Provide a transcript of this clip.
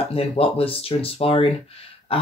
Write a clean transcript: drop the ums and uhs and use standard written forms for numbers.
Happening, what was transpiring.